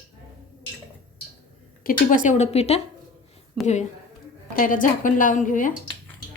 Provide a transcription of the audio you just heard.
किती बस एवढं पीठ घेऊया. आता याला झाकण लावून घेऊया.